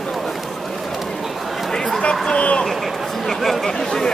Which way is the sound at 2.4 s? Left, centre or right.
Left.